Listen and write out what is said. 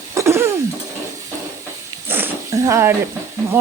আর।